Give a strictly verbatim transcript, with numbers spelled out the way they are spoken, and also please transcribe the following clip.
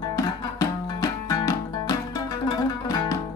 (no speech)